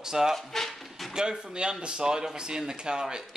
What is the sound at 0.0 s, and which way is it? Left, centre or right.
Speech, centre.